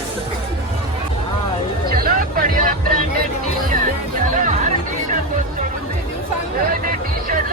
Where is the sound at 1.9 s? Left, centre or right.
Right.